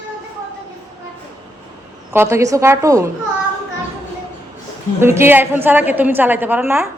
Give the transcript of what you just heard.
কত কিছু কার্টুন। তুমি কি আইফোন ছাড়া কি তুমি চালাইতে পারো না?